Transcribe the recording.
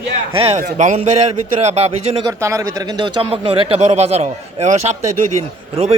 হ্যাঁ, ব্রাহ্মণবাড়িয়ার ভিতরে বা বিজয়নগর থানার ভিতরে কিন্তু চম্পকনগর একটা বড় বাজার হয়। সপ্তাহে 2 দিন, রবি।